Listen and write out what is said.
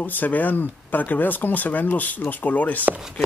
Se vean, para que veas cómo se ven los colores.